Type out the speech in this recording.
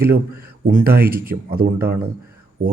ഉണ്ടായിരിക്കും. അതുകൊണ്ടാണ്.